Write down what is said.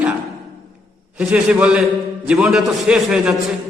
না। হেসে হেসে বললে, জীবনটা তো শেষ হয়ে যাচ্ছে।